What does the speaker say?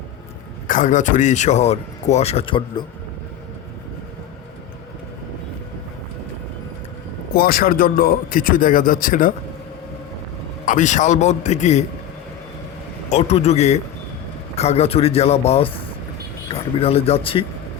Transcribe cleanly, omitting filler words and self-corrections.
খাগড়াছড়ি শহর কুয়াশাচ্ছন্ন। কুয়াশার জন্য কিছু দেখা যাচ্ছে না। আমি শালবন থেকে অটো যোগে খাগড়াছড়ি জেলা বাস টার্মিনালে যাচ্ছি।